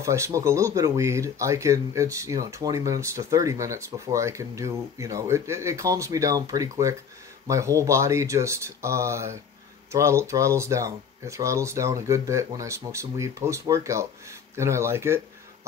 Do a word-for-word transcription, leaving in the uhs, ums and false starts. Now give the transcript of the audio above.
If I smoke a little bit of weed, I can, it's, you know, twenty minutes to thirty minutes before I can do, you know, it, it, it calms me down pretty quick. My whole body just uh, throttle, throttles down. It throttles down a good bit when I smoke some weed post-workout, and I like it.